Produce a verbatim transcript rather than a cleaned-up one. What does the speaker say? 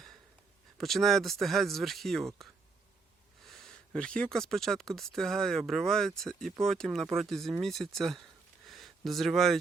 Починає достигати з верхівок. Верхівка спочатку достигає, обривається, і потім на протязі місяця дозрівають.